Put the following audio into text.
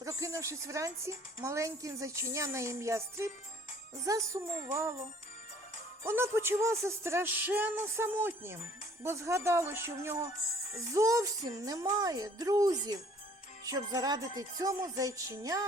Прокинувшись вранці, маленьке зайченя на ім'я Стрип засумувало. Воно почувалося страшенно самотнім, бо згадало, що в нього зовсім немає друзів. Щоб зарадити цьому, зайченя.